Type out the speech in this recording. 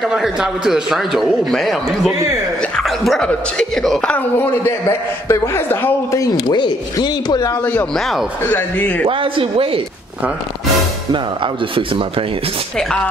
I'm out here talking to a stranger. Oh, ma'am, you look, bro, chill. I don't want it that bad. But why is the whole thing wet? You ain't put it all in your mouth. Yes, I did. Why is it wet? Huh? No, I was just fixing my pants. They all.